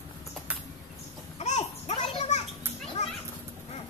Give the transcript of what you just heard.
Habis. Dah buat lagi belum buat? Buat. Ha.